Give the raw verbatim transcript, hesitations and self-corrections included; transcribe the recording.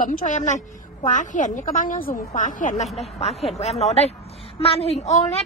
Bấm cho em này, khóa khiển như các bác nhá, dùng khóa khiển này, đây khóa khiển của em nó đây. Màn hình ô lét.